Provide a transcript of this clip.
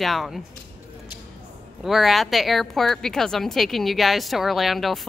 Down. We're at the airport because I'm taking you guys to Orlando,